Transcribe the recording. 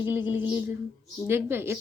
দেখবে।